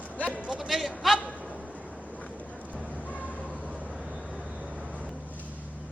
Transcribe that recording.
และปกติครับ